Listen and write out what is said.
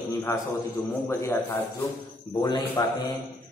अपनी भाषा होती है। जो मूक बधिर अर्थात जो बोल नहीं पाते हैं।